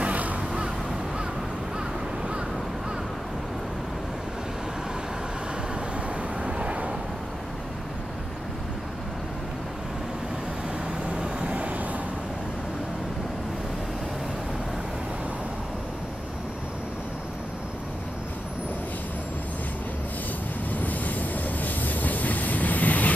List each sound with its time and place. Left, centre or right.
0.0 s crow: right
6.4 s vehicle: right
11.1 s vehicle: right
11.5 s vehicle: right
20.7 s train: left